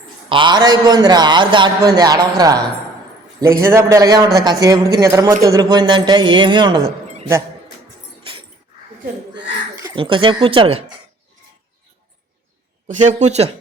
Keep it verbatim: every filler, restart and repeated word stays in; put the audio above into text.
ఆరు అయిపోయిందిరా, ఆరు దాటిపోయింది, ఆడవకరా. లెగిసేటప్పుడు ఎలాగే ఉంటుంది, కాసేపటికి నిద్రమత్తు వదిలిపోయిందంటే ఏమీ ఉండదు. దా, ఇంకోసేపు కూర్చోాలిగా, ఇంకోసేపు కూర్చో.